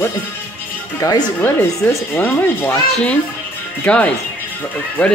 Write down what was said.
What? Guys, what is this? What am I watching? Guys, what